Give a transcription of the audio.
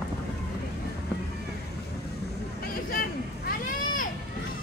Allez, Jeanne! Allez!